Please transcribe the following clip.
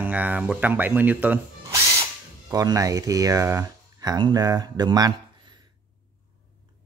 170 Newton. Con này thì hãng Deman.